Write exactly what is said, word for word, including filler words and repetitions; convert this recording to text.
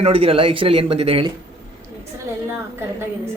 ನೋಡಿದಿರಲ್ಲ, ಎಕ್ಸ್ರೇಲಿ ಏನು ಬಂದಿದೆ ಹೇಳಿ? ಎಕ್ಸ್ರಲ್ಲಿ ಎಲ್ಲ ಕರೆಕ್ಟಾಗಿದೆ.